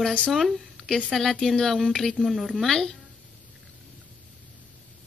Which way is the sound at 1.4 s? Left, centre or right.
Centre.